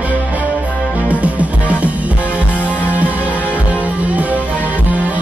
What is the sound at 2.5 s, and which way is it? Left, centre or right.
Music, left.